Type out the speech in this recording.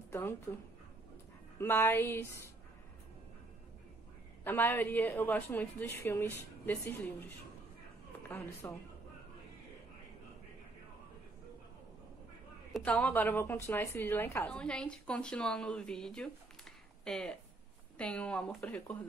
Tanto, mas na maioria eu gosto muito dos filmes desses livros. Carro de som. Então agora eu vou continuar esse vídeo lá em casa. Então, gente, continuando o vídeo, tem um Amor pra Recordar.